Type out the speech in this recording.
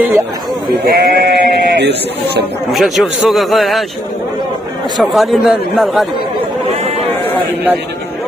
كبير سوق مسلم. مش تشوف السوق أخوي الحاج؟ السوق غالي، المال غالي، غالي المال.